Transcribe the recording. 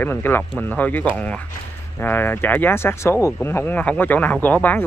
Mình cái lọc mình thôi chứ còn trả giá sát số cũng không có chỗ nào có bán.